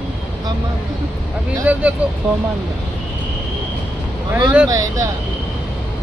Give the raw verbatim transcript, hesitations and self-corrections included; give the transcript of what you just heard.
अभी इधर देखो। अमान भाई।